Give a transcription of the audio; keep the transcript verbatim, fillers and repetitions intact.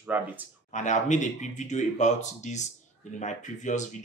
Rabbit. And I have made a video about this in my previous video.